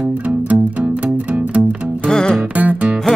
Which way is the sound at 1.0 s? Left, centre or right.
Right.